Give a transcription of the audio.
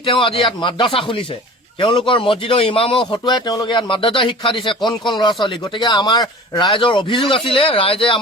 তেওঁ আজি ইয়াত মাদ্ৰাছা খুলিছে। তেওঁলোকৰ মছজিদৰ ইমামৰ হতুৱাই তেওঁলোকে ইয়াত মাদ্ৰাছা শিক্ষা দিছে কণ কণ ল'ৰা ছোৱালী। গতিকে আমাৰ ৰাইজৰ অভিযোগ আছিলে, ৰাইজে।